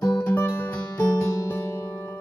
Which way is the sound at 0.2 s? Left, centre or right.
Left.